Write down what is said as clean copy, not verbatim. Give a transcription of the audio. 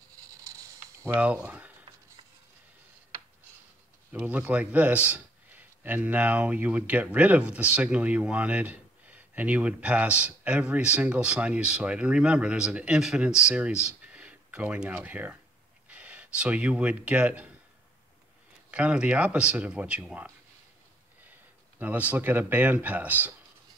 Well, it would look like this, and now you would get rid of the signal you wanted, and you would pass every single sinusoid. And remember, there's an infinite series going out here. So you would get kind of the opposite of what you want. Now let's look at a bandpass.